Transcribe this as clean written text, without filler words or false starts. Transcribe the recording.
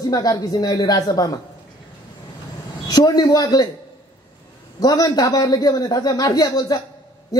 सीमा कार्की सिंह अहिले राजसभामा। स्वर्णिम वाग्ले, गगन थापाहरूले के भने थाहा छ? माफिया बोल्छ।